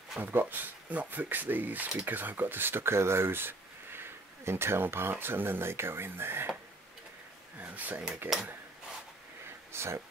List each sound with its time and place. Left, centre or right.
0.2 s speech: right
7.5 s a sound: right
8.2 s speech: right
9.7 s speech: right